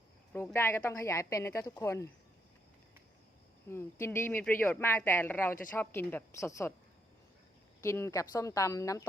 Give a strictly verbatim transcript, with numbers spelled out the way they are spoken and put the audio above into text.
ปลูกได้ก็ต้องขยายเป็นนะจ๊ะทุกคน กินดีมีประโยชน์มากแต่เราจะชอบกินแบบสดๆ กินกับส้มตำน้ำตก